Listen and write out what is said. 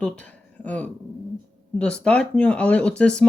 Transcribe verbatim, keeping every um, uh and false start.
Тут е, достатньо, але оце смак.